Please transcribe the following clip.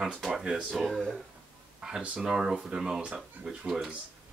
Counterpart here, so I had a scenario for the man which was.